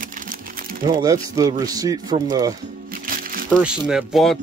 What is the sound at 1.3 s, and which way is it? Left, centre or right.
Speech, centre.